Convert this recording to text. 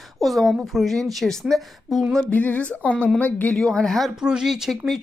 O zaman bu projenin içerisinde bulunabiliriz anlamına geliyor. Hani her projeyi çekmeyi